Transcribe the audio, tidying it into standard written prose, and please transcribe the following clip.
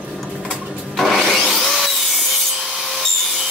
(no speech)